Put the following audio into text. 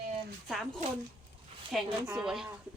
สามคน แข่งกันสวย